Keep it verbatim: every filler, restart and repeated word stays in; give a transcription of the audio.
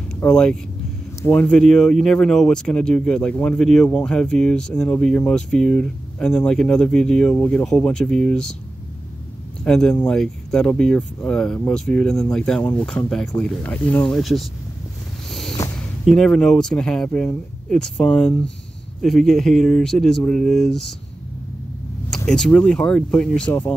Or like one video, you never know what's gonna do good. Like one video won't have views, and then it'll be your most viewed, and then like another video will get a whole bunch of views, and then like that'll be your uh, most viewed, and then like that one will come back later. I, you know, it's just, you never know what's gonna happen. It's fun. If you get haters, it is what it is. It's really hard putting yourself on.